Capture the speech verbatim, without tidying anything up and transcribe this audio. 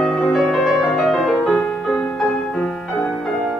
(no speech)